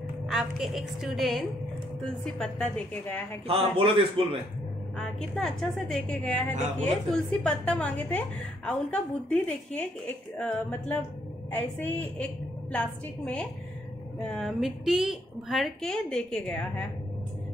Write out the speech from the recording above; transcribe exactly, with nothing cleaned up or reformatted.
आपके एक स्टूडेंट तुलसी पत्ता देके गया है। हाँ, बोला थे स्कूल में। आ, कितना अच्छा से देके गया है। देखिए हाँ, तुलसी पत्ता मांगे थे और उनका बुद्धि देखिए, एक आ, मतलब ऐसे ही एक प्लास्टिक में आ, मिट्टी भर के देके गया है।